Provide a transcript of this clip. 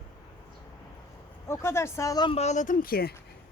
O kadar sağlam bağladım ki.